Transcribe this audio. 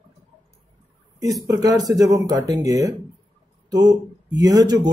इस प्रकार से जब हम काटेंगे तो यह जो